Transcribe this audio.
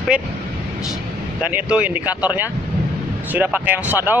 Speed, dan itu indikatornya sudah pakai yang shadow.